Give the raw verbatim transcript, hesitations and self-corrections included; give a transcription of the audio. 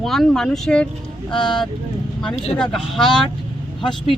One মানুষের আহ, মানুষেরা হাট, হসপিটাল।